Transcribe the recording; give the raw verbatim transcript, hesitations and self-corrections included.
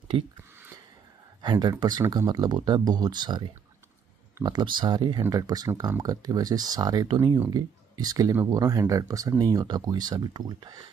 ठीक, hundred percent का मतलब होता है बहुत सारे, मतलब सारे हंड्रेड परसेंट काम करते। वैसे सारे तो नहीं होंगे, इसके लिए मैं बोल रहा हूँ हंड्रेड परसेंट नहीं होता कोई सा भी टूल।